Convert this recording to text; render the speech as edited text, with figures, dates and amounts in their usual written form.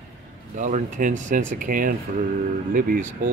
$1.10 a can for Libby's whole.